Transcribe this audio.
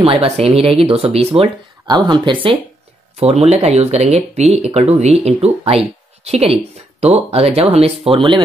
हमारे पास सेम ही रहेगी 220 वोल्ट। अब हम फिर से फॉर्मूले का यूज करेंगे P equal to V into I, ठीक है जी। तो अगर जब हम इस फॉर्मूले में